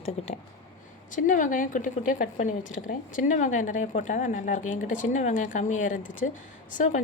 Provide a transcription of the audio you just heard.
எடுத்துக்கிட்டேன். சின்ன வெங்காயம் குட்டி குட்டியாக கட் பண்ணி வச்சுருக்கிறேன். சின்ன வெங்காயம் நிறைய போட்டால் தான் நல்லாயிருக்கும். என்கிட்ட சின்ன வெங்காயம் கம்மியாக இருந்துச்சு. ஸோ கொஞ்சம்.